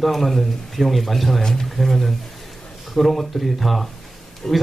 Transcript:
부담하는 비용이 많잖아요. 그러면은 그런 것들이 다 의사.